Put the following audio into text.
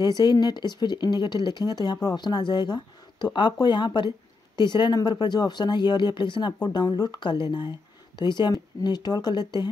जैसे ही net speed indicator लिखेंगे तो यहाँ पर ऑप्शन आ जाएगा। तो आपको यहाँ पर तीसरे नंबर पर जो ऑप्शन है ये वाली एप्लीकेशन आपको डाउनलोड कर लेना है। तो इसे हम इंस्टॉल कर लेते हैं।